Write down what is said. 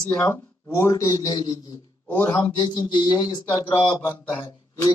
से हम वोल्टेज ले लेंगे और हम देखेंगे ये इसका ग्राफ बनता है। ये।